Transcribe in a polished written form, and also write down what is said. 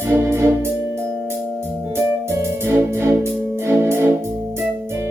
(no speech)